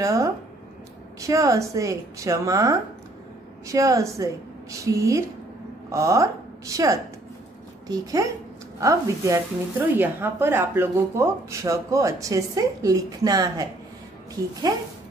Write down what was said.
क्ष से क्षमा, क्ष से क्षीर और क्षत। ठीक है, अब विद्यार्थी मित्रों यहाँ पर आप लोगों को क्ष को अच्छे से लिखना है। ठीक है।